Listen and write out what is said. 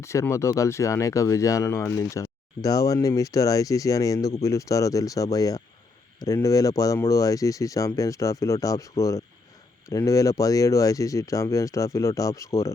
శర్మతో కలిసి అనేక విజయాలను అందించాడు. ధావన్ని మిస్టర్ ఐసీసీ అని ఎందుకు పిలుస్తారో తెలుసా భయ్యా? 2013 ఐసీసీ చాంపియన్స్ ట్రోఫీలో top scorer. 2017 ICC champions ట్రోఫీలో టాప్ స్కోరర్.